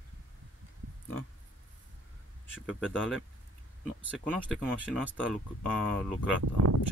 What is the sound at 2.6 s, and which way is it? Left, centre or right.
Speech, centre.